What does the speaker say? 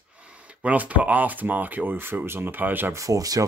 When I've put aftermarket oil filters on the Peugeot before, obviously